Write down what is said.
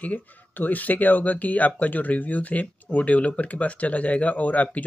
ठीक है। तो इससे क्या होगा कि आपका जो रिव्यूज़ है वो डेवलपर के पास चला जाएगा और आपकी जो